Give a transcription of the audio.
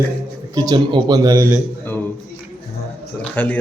Kitchen open झालेले. हो, तर खाली.